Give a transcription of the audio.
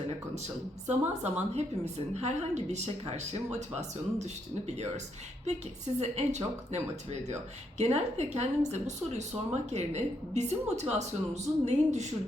Konuşalım. Zaman zaman hepimizin herhangi bir işe karşı motivasyonun düştüğünü biliyoruz. Peki sizi en çok ne motive ediyor? Genellikle kendimize bu soruyu sormak yerine bizim motivasyonumuzu neyin düşürdüğünü